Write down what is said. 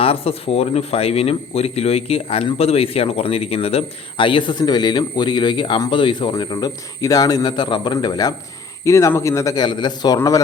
RSS 4-നും 5-നും ഒരു കിലോയ്ക്ക് 50 പൈസയാണ് കുറഞ്ഞിരിക്കുന്നത്. ISSന്റെ വിലയിലും ഒരു കിലോയ്ക്ക് 50 പൈസ കുറഞ്ഞിട്ടുണ്ട്. ഇതാണ് ഇന്നത്തെ റബ്ബറിന്റെ വില. ഇനി നമുക്ക് ഇന്നത്തെ കേരളത്തിലെ സ്വർണ്ണവില.